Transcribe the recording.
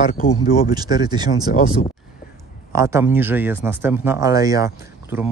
Parku byłoby 4000 osób, a tam niżej jest następna aleja, którą